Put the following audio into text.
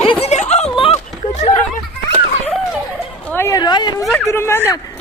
Ezili Allah! Kaçıyorum ben. Hayır hayır, uzak durun benden.